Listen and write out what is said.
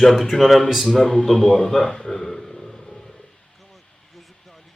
Ya bütün önemli isimler burada bu arada. Ama gözümde Ali.